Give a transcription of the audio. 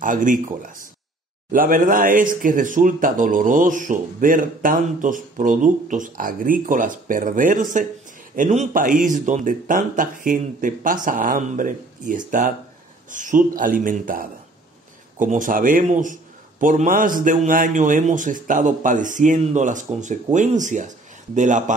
Agrícolas. La verdad es que resulta doloroso ver tantos productos agrícolas perderse en un país donde tanta gente pasa hambre y está subalimentada. Como sabemos, por más de un año hemos estado padeciendo las consecuencias de la